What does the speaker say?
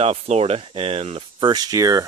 South Florida, and the first year